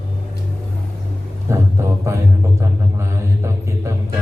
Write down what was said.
ต่อไปให้พวกท่านทั้งหลายตั้งจิตตั้งใจ